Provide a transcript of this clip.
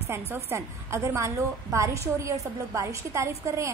Absence of sun. अगर मान लो बारिश हो रही है और सब लोग बारिश की तारीफ कर रहे हैं।